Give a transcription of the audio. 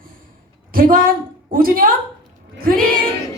개관 5주년 그린.